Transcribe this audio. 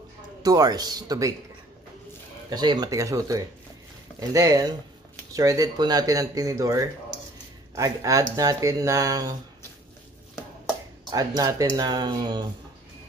2 hours to bake. Kasi matigas ito eh. And then, shredded po natin ang tinidor. Add natin ng